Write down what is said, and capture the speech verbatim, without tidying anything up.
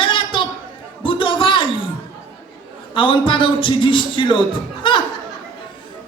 To budowali? A on padał trzydzieści lat. Ha!